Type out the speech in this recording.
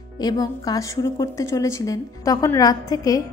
এবং কাজ শুরু করতে চলেছিলেন, তখন রাত থেকে।